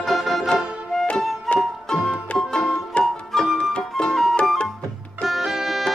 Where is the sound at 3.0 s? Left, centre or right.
Left.